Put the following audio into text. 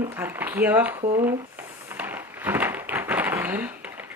Aquí abajo. A ver.